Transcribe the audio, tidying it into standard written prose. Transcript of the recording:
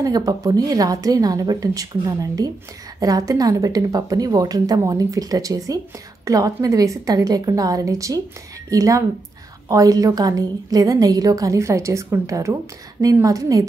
శనగపప్పుని రాత్రి నానబెట్టి ఉంచుకున్నానండి. రాత్రి నానబెట్టిన పప్పుని వాటర్ అంతా మార్నింగ్ ఫిల్టర్ చేసి క్లాత్ మీద వేసి తడి లేకుండా ఆరనిచ్చి ఇలా ఆయిల్లో కానీ లేదా నెయ్యిలో కానీ ఫ్రై చేసుకుంటారు. నేను మాత్రం.